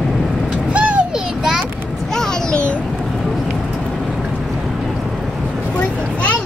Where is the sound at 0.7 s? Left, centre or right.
Right.